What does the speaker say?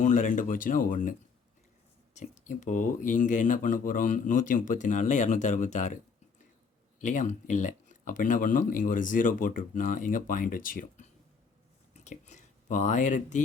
3ல் 2 போச்சுன்னா 1. சரி, இப்போது இங்கே என்ன பண்ண போகிறோம்? 134இல் 266 இல்லையா? இல்லை. அப்போ என்ன பண்ணோம்? இங்கே ஒரு 0 போட்டுட்டோம்னா இங்கே பாயிண்ட் வச்சுக்கிறோம். ஓகே, இப்போ ஆயிரத்தி